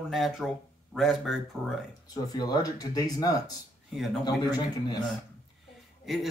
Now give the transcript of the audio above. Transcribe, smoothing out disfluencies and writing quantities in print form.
Natural raspberry puree. So if you're allergic to these nuts, yeah, don't be drinking this. No. It